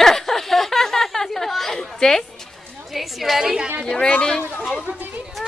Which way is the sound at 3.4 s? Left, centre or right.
Centre.